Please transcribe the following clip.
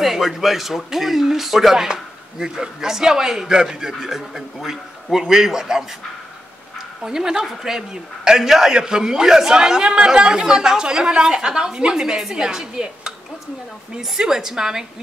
W'adwuma is okay. O dabi, nye dabi, nye saa. Dabi, dabi, wei wadamfo. Ɔnyɛ madamfo koraa biem. Ɛnyɛ ayɛ pɛ mu yɛ saa. Ɔnyɛ madamfo, ɔnyɛ madamfo. Menim ne baabi a. Mensi w'akyi, maame.